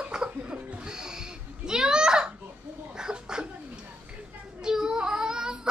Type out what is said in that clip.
지우! 지우!